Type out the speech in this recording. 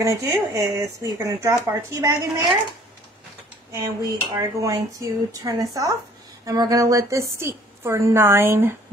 We're going to do is we're going to drop our tea bag in there, and we are going to turn this off, and we're going to let this steep for 9